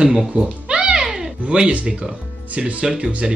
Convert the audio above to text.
Extrêmement court. Vous voyez ce décor? C'est le seul que vous allez